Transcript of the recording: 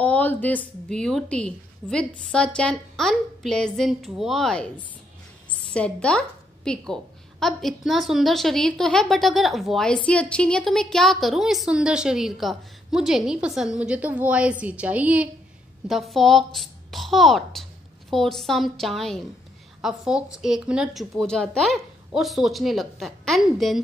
All this beauty with such an unpleasant voice, said the peacock. अब इतना सुंदर शरीर तो है, बट अगर वॉइस ही अच्छी नहीं है तो मैं क्या करूं इस सुंदर शरीर का? मुझे नहीं पसंद, मुझे तो वॉइस ही चाहिए। The fox thought for some time. अब फॉक्स एक मिनट चुप हो जाता है और सोचने लगता है। And then